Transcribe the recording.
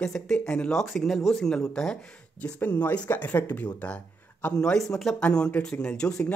कह सकते हैं एनालॉग सिग्नल वो सिग्नल होता है जिस पे नॉइस का इफेक्ट भी होता है। अब नॉइस मतलब अनवांटेड सिग्नल, जो सिग्नल।